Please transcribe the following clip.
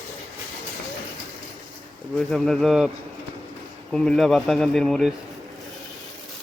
তারপরে হচ্ছে আপনার হলো কুমিল্লা বাতাকান্দির মরিচ।